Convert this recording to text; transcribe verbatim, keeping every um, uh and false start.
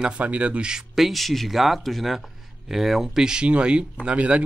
Na família dos peixes gatos, né? É um peixinho aí, na verdade.